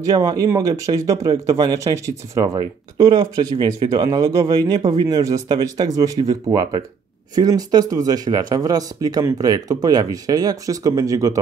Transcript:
Działa i mogę przejść do projektowania części cyfrowej, która w przeciwieństwie do analogowej nie powinna już zastawiać tak złośliwych pułapek. Film z testów zasilacza wraz z plikami projektu pojawi się, jak wszystko będzie gotowe.